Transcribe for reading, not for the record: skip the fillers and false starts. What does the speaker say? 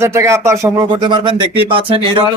টাকা আপনার সংগ্রহ করতে পারবেন। দেখতেই পাচ্ছেন এরকম।